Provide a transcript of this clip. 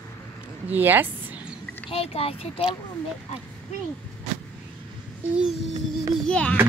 Yes. Hey guys, today we'll make ice cream. Yeah.